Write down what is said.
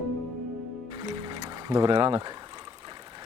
Добрий ранок.